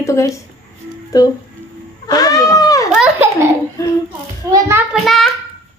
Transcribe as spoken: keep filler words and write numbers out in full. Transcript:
Itu guys. Tuh. Ah. Kenapa nah?